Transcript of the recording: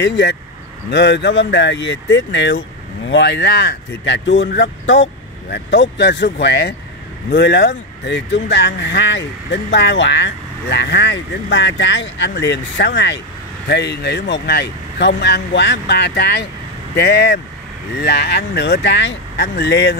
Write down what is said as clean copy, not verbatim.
Miễn dịch, người có vấn đề về tiết niệu. Ngoài ra thì cà chua rất tốt và tốt cho sức khỏe. Người lớn thì chúng ta ăn 2 đến 3 quả, là 2 đến 3 trái, ăn liền 6 ngày thì nghỉ một ngày, không ăn quá 3 trái. Trẻ em là ăn nửa trái, ăn liền.